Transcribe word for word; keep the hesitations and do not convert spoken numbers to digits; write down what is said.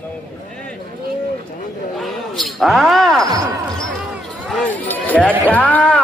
ఆ! కేకా!